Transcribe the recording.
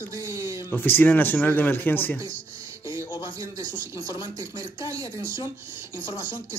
Oficina Nacional de Emergencia. O más bien de sus informantes Mercalli, atención, información que